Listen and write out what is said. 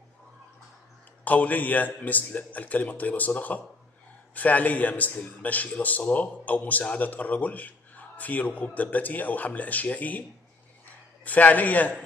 قولية مثل الكلمة الطيبة صدقة، فعلية مثل المشي إلى الصلاة أو مساعدة الرجل في ركوب دبته أو حمل أشيائه، فعلية.